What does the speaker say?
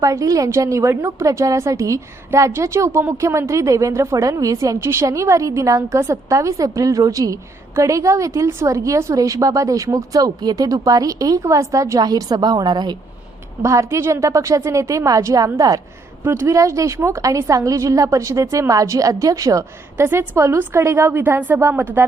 पाटील यांच्या निवडणूक प्रचारासाठी राज्याचे उपमुख्यमंत्री देवेंद्र फडणवीस यांची शनिवारी दिनांक 27 एप्रिल रोजी कडेगाव येथील स्वर्गीय सुरेशबाबा देशमुख चौक येथे दुपारी 1 वाजता जाहीर सभा होणार आहे. भारतीय जनता पक्षाचे नेते माजी आमदार पृथ्वीराज देशमुख आणि सांगली जिल्हा परिषदेचे माजी अध्यक्ष तसेच पलूस कडेगाव विधानसभा मतदार.